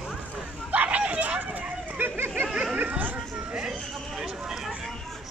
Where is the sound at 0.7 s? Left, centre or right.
Right.